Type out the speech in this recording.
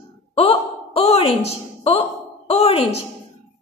O, orange, O, orange.